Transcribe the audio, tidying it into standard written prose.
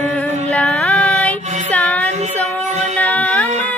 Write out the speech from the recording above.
नोंलाय सानस'ना।